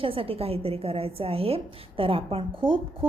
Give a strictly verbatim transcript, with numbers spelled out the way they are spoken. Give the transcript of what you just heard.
देशासाठी काहीतरी करायचं आहे. तर आपण खूप खूप.